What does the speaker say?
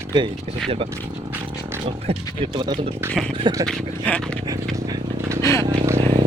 Okay, sosyal ba? Oh, ito ba?